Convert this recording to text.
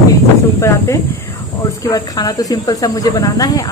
नीचे से ऊपर आते हैं और उसके बाद खाना तो सिंपल सा मुझे बनाना है।